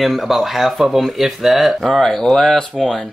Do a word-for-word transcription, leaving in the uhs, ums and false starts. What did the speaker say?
About half of them, if that. All right, last one.